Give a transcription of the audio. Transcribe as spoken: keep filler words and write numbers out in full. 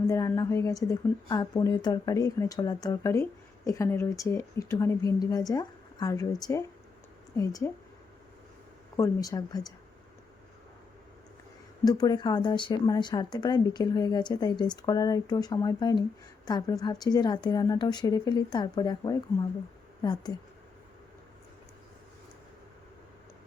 আমাদের রান্না হয়ে গেছে দেখুন, আর পনির তরকারি, এখানে ছোলার তরকারি, এখানে রয়েছে একটুখানি ভেন্ডি ভাজা, আর রয়েছে এই যে কলমি শাক ভাজা। দুপুরে খাওয়া দাওয়া সে মানে সারতে প্রায় বিকেল হয়ে গেছে, তাই রেস্ট করার আর একটু সময় পাইনি। তারপরে ভাবছি যে রাতে রান্নাটাও সেরে ফেলি, তারপরে একবারে ঘুমাবো রাতে।